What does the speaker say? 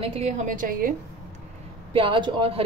के लिए हमें चाहिए प्याज और हरी।